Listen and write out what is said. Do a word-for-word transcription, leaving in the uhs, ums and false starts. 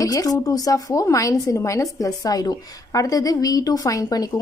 Two twos are four, minus into minus plus ஆகிடும். அடுத்தது we do find பண்ணிக்கோங்க.